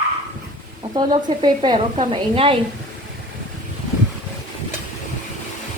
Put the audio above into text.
Matulog si Pepper, huwag ka maingay.